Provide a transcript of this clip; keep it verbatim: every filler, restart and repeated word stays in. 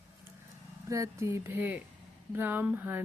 ಪ್ರತಿಭೆ, ಬ್ರಾಹ್ಮಣ.